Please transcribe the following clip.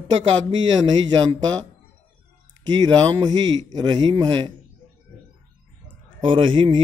तक आदमी यह नहीं जानता कि राम ही रहीम है और रहीम ही।